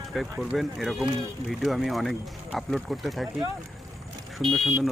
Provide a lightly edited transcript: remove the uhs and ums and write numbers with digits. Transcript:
Subscribe করবেন। এরকম video আমি অনেক আপলোড করতে থাকি, সুন্দর সুন্দর।